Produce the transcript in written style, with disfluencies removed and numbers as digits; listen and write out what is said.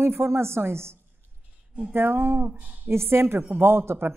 Informações. Então, e sempre volto para